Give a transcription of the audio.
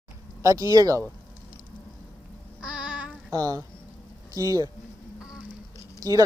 ایہہ کی ہیگا وا؟ ہاں، کی اے؟ کی؟